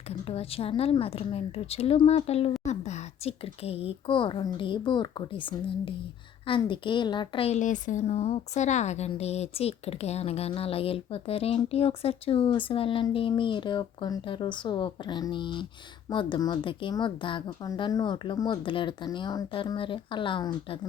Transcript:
Welcome to our channel మధురమైన రుచులు మాటలు. అబ్బా, చిక్కుడుకాయ కూర వండి బోర్ కొట్టేసిందండి. అందుకే ఇలా ట్రైల్ వేసాను. ఒకసారి ఆగండి, చిక్కుడుకాయ అనగానే అలా వెళ్ళిపోతారేంటి, ఒకసారి చూసి వెళ్ళండి, మీరే ఒప్పుకుంటారు సూపర్ అని. ముద్ద ముద్దకి ముద్ద ఆగకుండా నోట్లో ముద్దలు ఎడుతూనే ఉంటారు, మరి అలా ఉంటుంది.